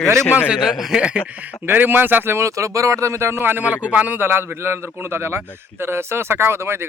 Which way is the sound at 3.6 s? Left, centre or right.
Right.